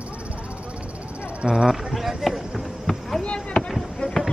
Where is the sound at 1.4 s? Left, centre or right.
Centre.